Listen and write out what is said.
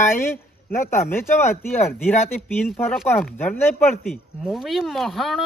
આઈ ને તમે ચમ હતી અડધી રાતે પીન ફરક, કોઈ સમજણ નહીં પડતી. મૂવી મોહાણો.